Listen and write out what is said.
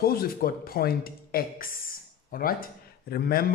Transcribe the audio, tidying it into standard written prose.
Suppose we've got point X, all right? Remember,